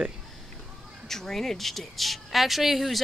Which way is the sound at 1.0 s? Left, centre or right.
Centre.